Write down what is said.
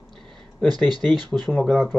Ăsta este x plus 1 logaritm natural.